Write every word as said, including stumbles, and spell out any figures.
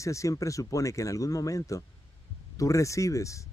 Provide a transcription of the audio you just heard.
Siempre supone que en algún momento tú recibes.